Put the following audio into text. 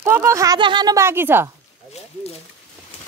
को को खाजा खानु बाँकी छ?